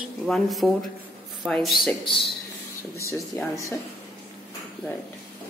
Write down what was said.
1456. So this is the answer, right?